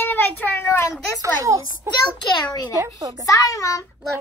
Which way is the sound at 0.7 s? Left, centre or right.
Left.